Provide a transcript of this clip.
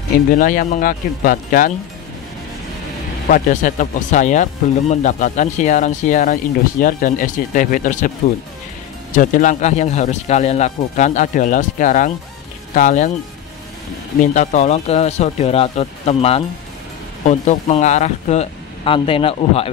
Inilah yang mengakibatkan pada set-top box saya belum mendapatkan siaran-siaran Indosiar dan SCTV tersebut. Jadi langkah yang harus kalian lakukan adalah sekarang kalian minta tolong ke saudara atau teman untuk mengarah ke antena UHF.